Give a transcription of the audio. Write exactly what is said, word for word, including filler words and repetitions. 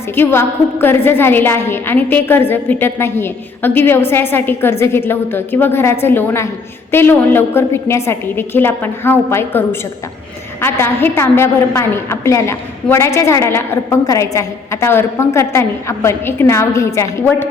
किंवा खूप कर्ज झालेलं आहे आणि ते कर्ज फिटत नाही आहे, अगदी व्यवसायासाठी कर्ज घेतलं होतं किंवा घराचं लोन आहे, ते लोन लवकर फिटण्यासाठी देखील आपण हा उपाय करू शकता. आता हे तांब्याभर पाणी आपल्याला वडाच्या झाडाला अर्पण करायचं आहे. आता अर्पण करताना आपण एक नाव घ्यायचं आहे. वट.